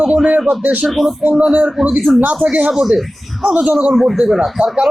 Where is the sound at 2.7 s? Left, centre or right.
Centre.